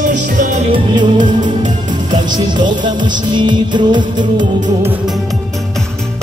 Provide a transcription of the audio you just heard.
Что люблю, как же долго мы шли друг к другу.